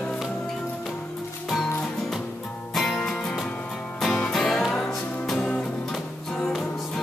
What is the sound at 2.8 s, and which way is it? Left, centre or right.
Music, centre.